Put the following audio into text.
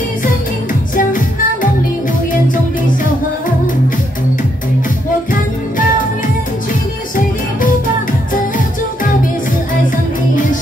身影，像那梦里屋檐中的小河。我看到远去的谁的步伐，遮住告别时哀伤的眼。